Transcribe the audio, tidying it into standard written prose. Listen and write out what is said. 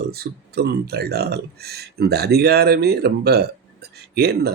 சுத்தம் தழால். இந்த அதிகாரமே ரொம்ப ஏன்னா.